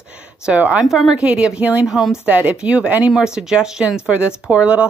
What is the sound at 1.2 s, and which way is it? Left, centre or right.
Speech, centre.